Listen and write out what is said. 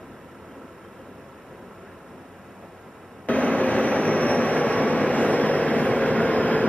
(no speech)